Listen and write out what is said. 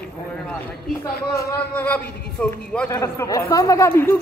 Chi sta ancora non hanno capito chi sono io, guagliù. Non stanno capito.